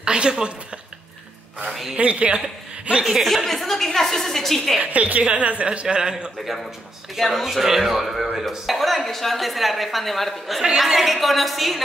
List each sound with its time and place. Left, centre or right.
0.0 s a woman's voice: right
1.7 s speech: centre
2.0 s a woman's voice: right
2.4 s speech: centre
3.4 s a woman's voice: centre
4.8 s a woman's voice: right
5.9 s a man's voice: right
6.4 s speech: centre
7.4 s speech: centre